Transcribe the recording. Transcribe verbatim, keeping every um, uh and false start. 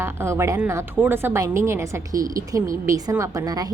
वड्यांना थोडंसं बाइंडिंग येण्यासाठी इथे मी बेसन वापरणार आहे.